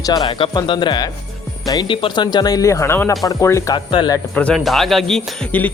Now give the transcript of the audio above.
ವಿಚಾರ. ಯಾಕಪ್ಪ ಅಂತಂದರೆ 90% ಜನ ಇಲ್ಲಿ ಹಣವನ್ನು ಪಡ್ಕೊಳ್ಳಿಕ್ಕೆ ಆಗ್ತಾ ಇಲ್ಲ ಅಟ್ ಪ್ರೆಸೆಂಟ್. ಹಾಗಾಗಿ ಇಲ್ಲಿ.